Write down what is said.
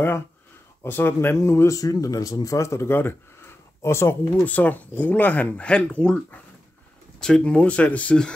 Og så er den anden ude af syne, den altså den første, der gør det. Og så ruller han halvt rul til den modsatte side.